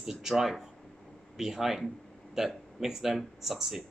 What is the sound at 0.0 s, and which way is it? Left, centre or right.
A man's voice, centre.